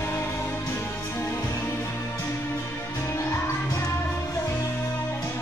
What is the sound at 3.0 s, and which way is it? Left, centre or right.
Music, left.